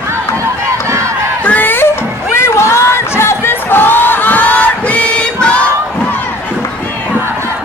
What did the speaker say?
Three, we want justice for our people.